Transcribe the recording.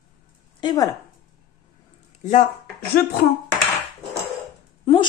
Et voilà. Là, je prends mon